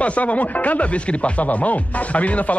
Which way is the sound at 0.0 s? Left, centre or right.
Left.